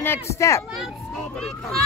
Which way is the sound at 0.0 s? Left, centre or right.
Left.